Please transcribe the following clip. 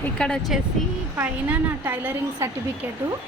ఇక్కడ వచ్చేసి పైన నా టైలరింగ్ సర్టిఫికేటు.